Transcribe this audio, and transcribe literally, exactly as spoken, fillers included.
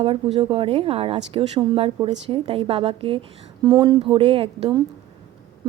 বাবার পুজো করে, আর আজকেও সোমবার পড়েছে, তাই বাবাকে মন ভরে একদম।